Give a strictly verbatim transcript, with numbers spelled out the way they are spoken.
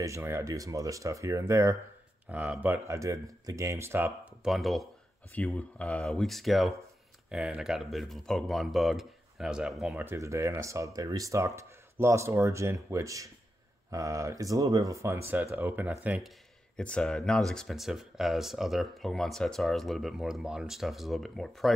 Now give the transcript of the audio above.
Occasionally I do some other stuff here and there, uh, but I did the GameStop bundle a few uh, weeks ago, and I got a bit of a Pokemon bug, and I was at Walmart the other day, and I saw that they restocked Lost Origin, which uh, is a little bit of a fun set to open. I think it's uh, not as expensive as other Pokemon sets are. It's a little bit more of the modern stuff is a little bit more pricey.